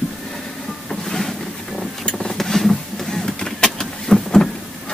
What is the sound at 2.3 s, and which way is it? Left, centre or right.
Printer, centre.